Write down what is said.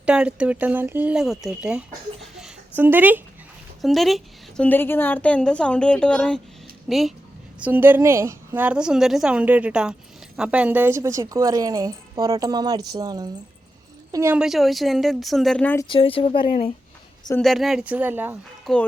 അടുത്ത് വിട്ട നല്ല കൊത്തിട്ടേ. സുന്ദരി, സുന്ദരി, സുന്ദരിക്ക് നേരത്തെ എന്താ സൗണ്ട് കേട്ട് പറഞ്ഞേ? ഡി സുന്ദരനെ നേരത്തെ സുന്ദരന് സൗണ്ട് കേട്ടിട്ടാ. അപ്പം എന്താ ചോദിച്ചപ്പോൾ ചിക്കു പറയണേ പൊറോട്ട മാമ അടിച്ചതാണെന്ന്. അപ്പം ഞാൻ പോയി ചോദിച്ചു, എന്റെ സുന്ദരനെ അടിച്ചു ചോദിച്ചപ്പോൾ പറയണേ സുന്ദരനെ അടിച്ചതല്ല, കോഴി.